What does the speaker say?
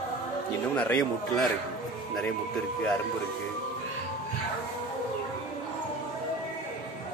இன்னும் நிறைய முட்டுலாம் இருக்குது, நிறைய முட்டு இருக்குது, அரும்பு இருக்குது.